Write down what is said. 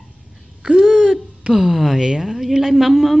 Good boy. You like mama?